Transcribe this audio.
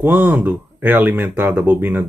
Quando é alimentada a bobina